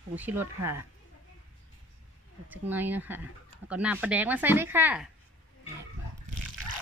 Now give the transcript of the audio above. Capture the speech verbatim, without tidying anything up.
ผงชูรสค่ะ จักหน่อยนะคะ แล้วก็น้ำปลาแดกมาใส่เลยค่ะ